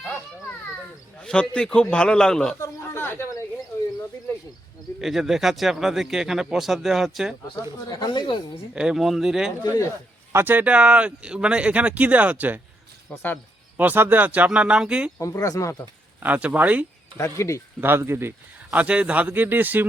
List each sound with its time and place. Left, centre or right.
1.2 s a man's voice: centre
2.6 s a sound: left
4.9 s speech: centre
7.9 s speech: left
8.7 s speech: centre
10.3 s speech: right
13.7 s speech: right
15.2 s speech: left
16.2 s speech: centre
17.2 s speech: left
17.7 s a man's voice: right
18.8 s speech: centre